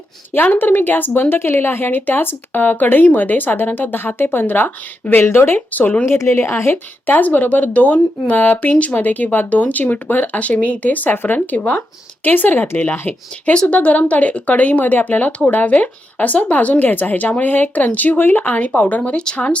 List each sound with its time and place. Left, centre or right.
0.3 s a woman's voice: left
5.5 s speech: left
6.1 s a woman's voice: left
7.1 s a woman's voice: left